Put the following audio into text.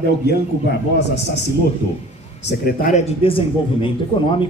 Del Bianco Barbosa Sacilotto, secretária de Desenvolvimento Econômico.